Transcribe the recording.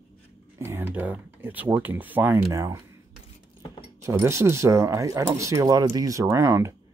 And it's working fine now. So this is, I don't see a lot of these around.